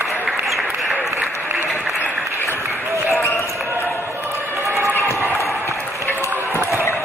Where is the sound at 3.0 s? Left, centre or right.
Left.